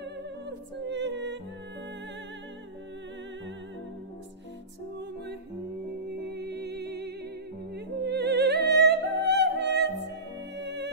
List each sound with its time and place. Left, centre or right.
0.5 s music: right
6.1 s music: right